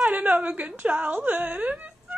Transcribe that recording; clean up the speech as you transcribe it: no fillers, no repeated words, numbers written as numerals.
I didn't have a good childhood.